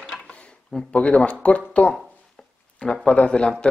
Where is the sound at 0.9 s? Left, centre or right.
Left.